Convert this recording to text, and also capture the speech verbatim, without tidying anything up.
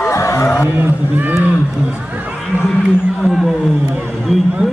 Beleza, beleza. Quase final do, do encontro.